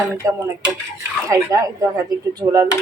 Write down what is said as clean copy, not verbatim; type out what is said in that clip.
আমি তেমন একটা খাই না, দেখা যায় একটু ঝোলালো।